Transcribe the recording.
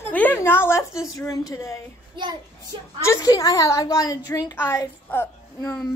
We have not left this room today. Yeah. Just kidding. I have. I've gotten a drink. I've.